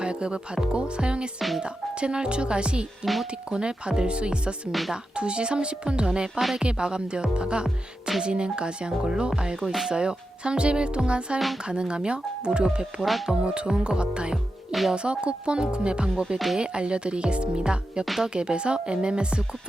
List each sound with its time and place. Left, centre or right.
0.0 s speech: right
1.4 s speech: centre
1.6 s speech: right
13.0 s speech: centre
13.4 s speech: right
14.7 s speech: centre
14.9 s speech: right
18.0 s speech: centre
18.3 s speech: right